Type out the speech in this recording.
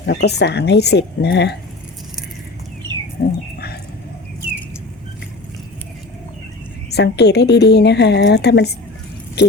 เราก็สางให้เสร็จนะคะ สังเกตให้ดีๆนะคะ ถ้ามัน